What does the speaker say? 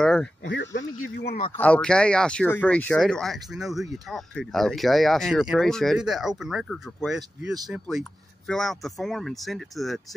Well, here, let me give you one of my cards. Okay, I sure appreciate it. So you'll actually know who you talk to today. Okay, I sure appreciate it. In order to do that open records request, you just simply fill out the form and send it to the